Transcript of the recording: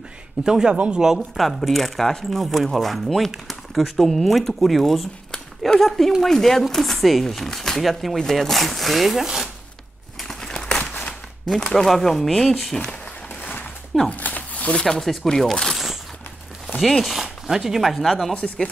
Então já vamos logo para abrir a caixa, não vou enrolar muito, porque eu estou muito curioso. Eu já tenho uma ideia do que seja, gente. Eu já tenho uma ideia do que seja. Muito provavelmente... Não, vou deixar vocês curiosos. Gente, antes de mais nada, não se esqueça